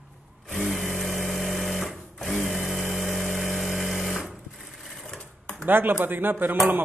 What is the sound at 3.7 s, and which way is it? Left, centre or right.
Sewing machine, centre.